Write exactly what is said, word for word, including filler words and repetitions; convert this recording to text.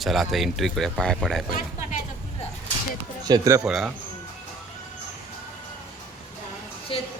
चला, आता एंट्री करूया. पाया पडाय पहिले. क्षेत्रफळ हा.